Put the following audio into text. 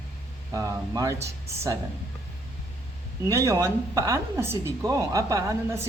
March 7. Ngayon, paano na si Digong? Paano na si